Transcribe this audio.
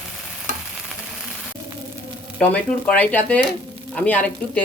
টমেটোর কড়াইটাতে আমি আরেকটু তেল।